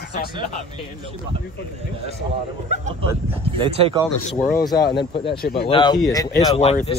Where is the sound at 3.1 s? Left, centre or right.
Centre.